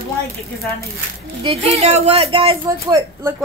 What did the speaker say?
Blanket because I need. Did you know what, guys? Look what.